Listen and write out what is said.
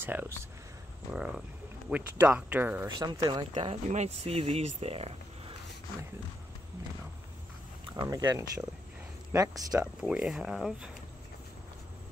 House or a witch doctor or something like that. You might see these there. You know, Armageddon chili. Next up we have